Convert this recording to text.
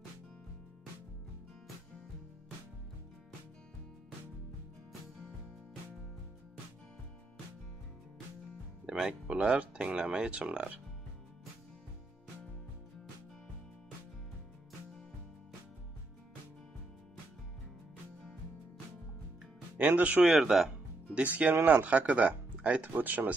Demak, bular tenglama yechimlar. Endi shu yerda diskriminant haqida aytib o'tishimiz.